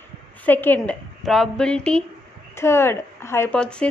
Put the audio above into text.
Second, probability. Third, hypothesis.